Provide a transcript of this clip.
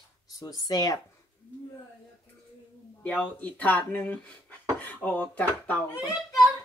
สุดแซ่บ เดี๋ยวอีกถาดหนึ่ง เอาออกจากเตาก่อน